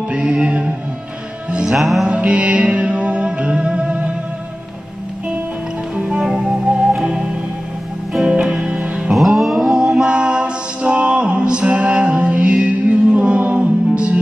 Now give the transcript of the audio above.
Beer as I get older. Oh, my stars, how you wonder.